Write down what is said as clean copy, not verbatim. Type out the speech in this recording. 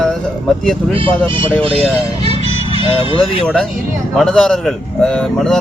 மத்திய தொழில் பாதுகாப்பு படையுடைய உதவியோட மனுதாரர்கள்.